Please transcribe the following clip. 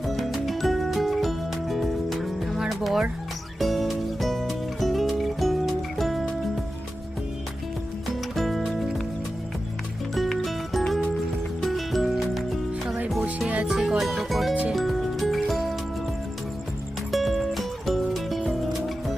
আমার বর। সবাই বসে আছে, গল্প করছে।